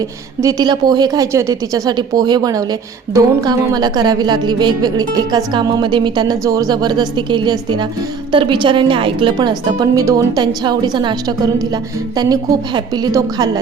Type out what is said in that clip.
दितीला पोहे खायचे होते, तिच्यासाठी पोहे बनवले. दोन कामं मला करावी लागली वेगवेगळी. एकाच कामामध्ये मी त्यांना जोर जबरदस्ती केली असती ना, तर बिचाऱ्यांनी ऐकलं पण असतं. पण मी दोन त्यांच्या आवडीचा नाश्ता करून दिला, त्यांनी खूप हॅपीली तो खाल्ला.